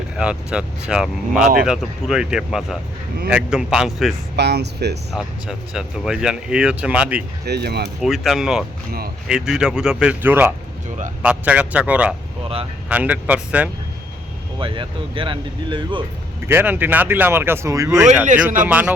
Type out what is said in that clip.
আচ্ছা আচ্ছা, মাদিরা তো পুরোই টেপ মাথা, একদম পাঁচ ফেস। পাঁচ ফেস। আচ্ছা আচ্ছা, তো ভাইজান এই হচ্ছে মাদি, এই যে মাদি, ওই তার নর। নর। এই দুইটা বুদাপেস্ট জোড়া, জোড়া, বাচ্চা কাচ্চা করা, করা। 100%। ও ভাই, এত গ্যারান্টি দিলে হইব? গ্যারান্টি না দিলে আমার কাছে হইবই না, যেহেতু মানব।